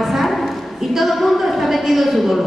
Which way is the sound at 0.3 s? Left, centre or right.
Centre.